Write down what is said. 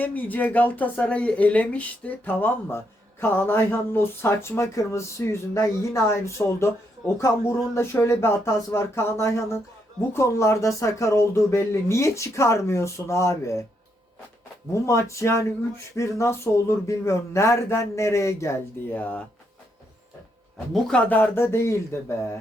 Yemeyeceği Galatasaray'ı elemişti, tamam mı? Kaan Ayhan'ın o saçma kırmızısı yüzünden yine aynısı oldu. Okan Buruk'un da şöyle bir hatası var. Kaan Ayhan'ın bu konularda sakar olduğu belli. Niye çıkarmıyorsun abi? Bu maç yani 3-1 nasıl olur bilmiyorum. Nereden nereye geldi ya? Bu kadar da değildi be.